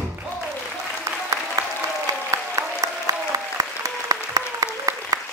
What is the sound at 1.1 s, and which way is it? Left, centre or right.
Applause, right.